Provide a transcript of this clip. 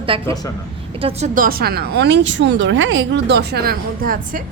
দেখেন, এটা হচ্ছে 10 আনা, অনেক সুন্দর। হ্যাঁ, এগুলো 10 আনার মধ্যে আছে।